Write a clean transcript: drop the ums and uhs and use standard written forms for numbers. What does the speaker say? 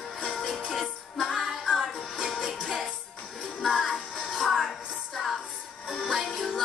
If they kiss my art, if they kiss, my heart stops when you.